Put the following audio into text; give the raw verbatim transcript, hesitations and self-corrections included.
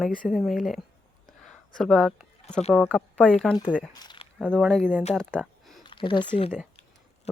ಒಣಗಿಸಿದ ಮೇಲೆ ಸ್ವಲ್ಪ ಸ್ವಲ್ಪ ಕಪ್ಪಾಗಿ ಕಾಣ್ತದೆ, ಅದು ಒಣಗಿದೆ ಅಂತ ಅರ್ಥ. ಇದು ಹಸಿ ಇದೆ.